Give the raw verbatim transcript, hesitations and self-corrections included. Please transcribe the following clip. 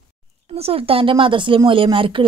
ഇന്ന് സുൽത്താന്റെ മദ്രസിലെ മൂല്യന്മാർക്കുള്ള.